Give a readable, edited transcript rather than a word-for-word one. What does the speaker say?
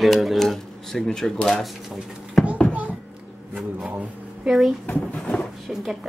Their signature glass, it's like really long. Really? Should get the